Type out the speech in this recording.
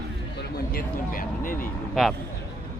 ตัวละ17,000 18,000นี่นี่ ครับ